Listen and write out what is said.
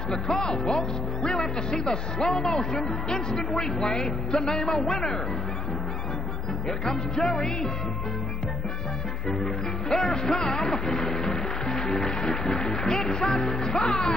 The call, folks. We'll have to see the slow motion instant replay to name a winner. Here comes Jerry. There's Tom. It's a tie!